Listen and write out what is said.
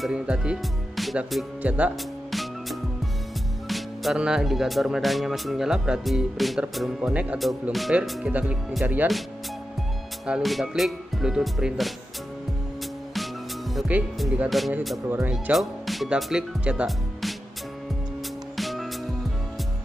Ini tadi kita klik cetak. Karena indikator merahnya masih menyala, berarti printer belum connect atau belum pair. Kita klik pencarian, lalu kita klik Bluetooth printer. Oke, indikatornya sudah berwarna hijau. Kita klik cetak.